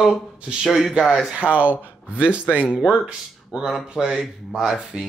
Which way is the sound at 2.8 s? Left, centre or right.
Right.